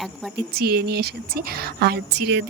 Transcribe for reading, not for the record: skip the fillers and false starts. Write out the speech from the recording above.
এক বাটি চিড়ে নিয়ে এসেছি। আর চিড়ে।